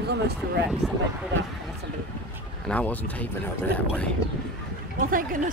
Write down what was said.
It was almost a wreck. Somebody pulled out in front of somebody. And I wasn't taping over that way. Well, thank goodness.